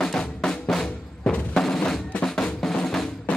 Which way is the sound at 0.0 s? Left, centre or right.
Centre.